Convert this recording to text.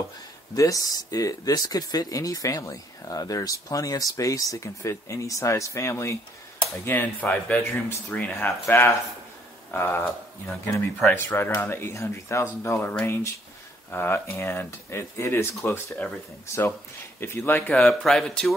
This could fit any family. There's plenty of space that can fit any size family. Again, 5 bedrooms, 3.5 bath. Going to be priced right around the $800,000 range, and it is close to everything. So if you'd like a private tour,